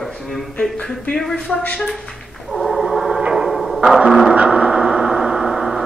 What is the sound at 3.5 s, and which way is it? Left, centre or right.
Music, centre.